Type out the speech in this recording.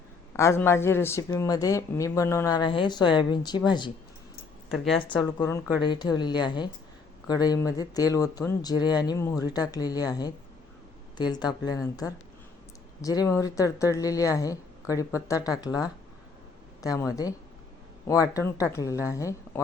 आज माझी रेसिपीमध्ये मी बनवणार आहे सोयाबीनची भाजी. तर गॅस चालू करून कढई ठेवलेली आहे. कढईमध्ये तेल ओतून जिरे आणि मोहरी टाकलेली आहे. तेल तापल्यानंतर जिरे मोहरी तडतडलेली आहे. कढीपत्ता टाकला, त्यामध्ये वाटण टाकलेलं आहे.